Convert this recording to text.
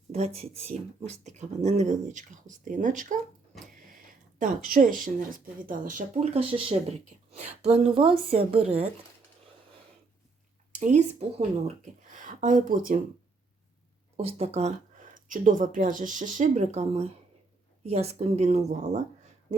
27. Ось така вона невеличка хустиночка. Так, що я ще не розповідала? Шапулька шишибрики. Планувався берет із пуху норки. Але потім ось така чудова пряжа з шишибриками я скомбінувала.